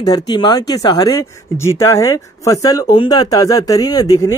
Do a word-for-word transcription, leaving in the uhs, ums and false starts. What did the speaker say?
धरती माँ के सहारे जीता है। फसल उम्दा ताज़ा तरीन दिखने।